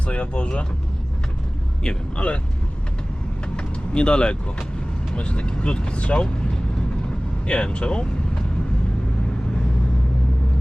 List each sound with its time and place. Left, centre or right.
0.0 s speech: left
2.1 s speech: left
3.6 s vehicle: left
5.1 s speech: left
7.4 s speech: left